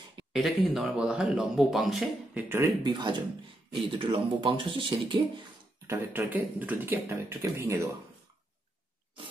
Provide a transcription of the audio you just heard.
এটাকে কিন্তু আমরা বলা হয় লম্ব উপাংশে ভেক্টরের বিভাজন। এই যে দুটো লম্ব উপাংশ আছে, সেদিকে একটা ভেক্টরকে, দুটো দিকে একটা ভেক্টরকে ভেঙে দেওয়া।